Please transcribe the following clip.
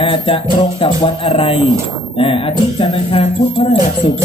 จะตรงกับวันอะไร อาทิตย์จันทร์อังคารพุธพฤหัสศุกร์